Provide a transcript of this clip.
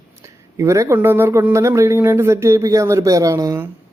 ഇവരെ കൊണ്ടുവന്നവർക്കൊന്നും തന്നെ ബ്രീഡിങ്ങിന് വേണ്ടി സെറ്റ് ചെയ്യിപ്പിക്കാവുന്ന ഒരു പേരാണ്.